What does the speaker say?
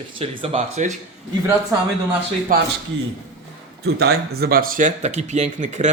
Chcieli zobaczyć. I wracamy do naszej paczki. Tutaj, zobaczcie, taki piękny krem.